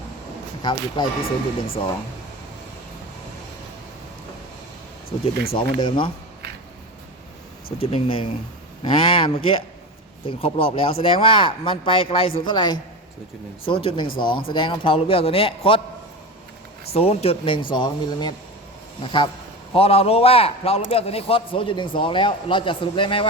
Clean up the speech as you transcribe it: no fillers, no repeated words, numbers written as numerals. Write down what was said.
นะครับอยู่ใกล้ที่ 0.12 0.12 เหมือนเดิมเนาะ 0.11เมื่อกี้ถึงครบรอบแล้ว แสดงว่ามันไปไกลสุดเท่าไหร่ 0.1 0.12 แสดงว่าเพลาลูกเบี้ยวตัวนี้คด 0.12มิลลิเมตรนะครับ พอเรารู้ว่าเพลาลูกเบี้ยวตัวนี้คด 0.12 แล้ว เราจะสรุปได้ไหมว่า